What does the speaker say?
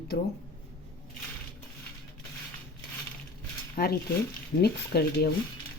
મિત્રો, આ રીતે મિક્સ કરી દેવું.